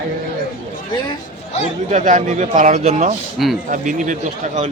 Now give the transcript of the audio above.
মুরগিটা যা নিবে পালার জন্য, তার বিনিময়ে 10 টাকা হলে।